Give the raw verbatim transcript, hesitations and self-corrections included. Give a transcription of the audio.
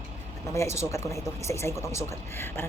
At mamaya isusukat ko na ito. Isa-isahin ko itong isukat para